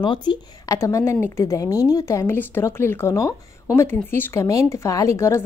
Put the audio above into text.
قناتي. أتمنى انك تدعميني وتعملي اشتراك للقناة، وما تنسيش كمان تفعلي جرس.